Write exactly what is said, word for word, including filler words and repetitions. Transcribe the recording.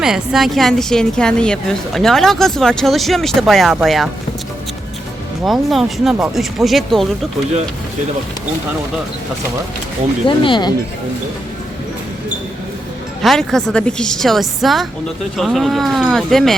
Mi? Sen kendi şeyini kendin yapıyorsun. Ne alakası var? Çalışıyorum işte baya baya. Vallahi şuna bak. Üç poşet doldurduk. Koca şeyde bak, on tane orada kasa var. on bir, on iki, Değil mi? on üç, on dört. Her kasada bir kişi çalışsa. on dört tane çalışan olacak. Şimdi on dört Aa, değil mi?